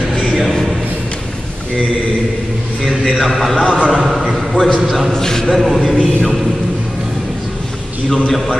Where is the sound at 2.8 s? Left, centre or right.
Centre.